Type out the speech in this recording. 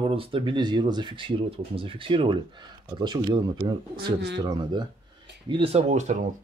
Стабилизировать, зафиксировать. Вот мы зафиксировали, а толчок делаем, например, с этой стороны, да? Или с обоих сторон.